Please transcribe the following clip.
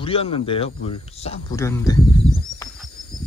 물이었는데요, 물. 싹 물이었는데.